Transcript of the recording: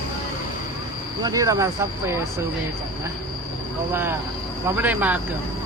วันนี้เรามา Subway Survey ก่อนนะ เพราะว่าเราไม่ได้มาเกือบ